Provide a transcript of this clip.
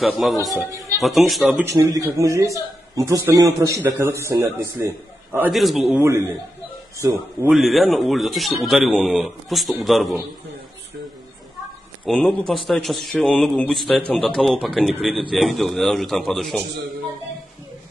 Отмазался. Потому что обычные люди, как мы здесь, мы просто мимо прошли, доказательства не отнесли. А один раз был уволили. Все, уволили, реально уволили, за то, что ударил он его. Просто удар был. Он ногу поставит, сейчас еще он ногу, он будет стоять там до того, пока не приедет. Я видел, я уже там подошел.